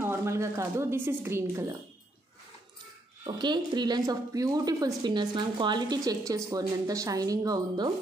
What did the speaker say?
నార్మల్గా కాదు. This is green colour. Okay, 3 lines of beautiful spinners ma'am. Quality check చేసుకోండి ఎంత షైనింగ్గా ఉందో.